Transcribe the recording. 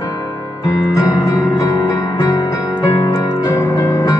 (no speech)